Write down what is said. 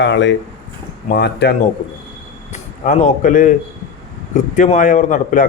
ആളെ മാറ്റാൻ നോക്കുന്നു. ആ നോക്കൽ കൃത്യമായി അവർ നടപ്പിലാ.